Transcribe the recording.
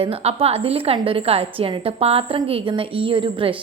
അപ്പോൾ അതിൽ കണ്ടൊരു കാഴ്ചയാണ് കേട്ടോ പാത്രം കഴുകുന്ന ഈ ഒരു ബ്രഷ്.